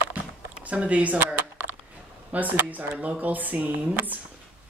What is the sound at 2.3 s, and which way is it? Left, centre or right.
Speech, right.